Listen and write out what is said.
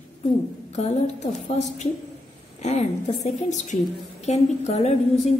To color the first strip and the second strip can be colored using